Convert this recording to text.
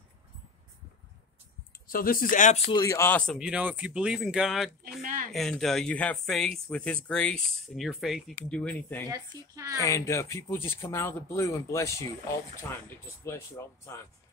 So this is absolutely awesome. You know, if you believe in God, Amen, and you have faith with His grace and your faith, you can do anything. Yes, you can. And people just come out of the blue and bless you all the time. They just bless you all the time.